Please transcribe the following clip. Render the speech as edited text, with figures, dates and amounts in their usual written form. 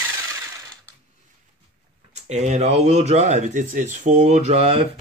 And all-wheel drive. It's four-wheel drive.